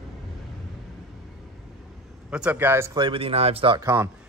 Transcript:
What's up, guys? Clay with eknives.com.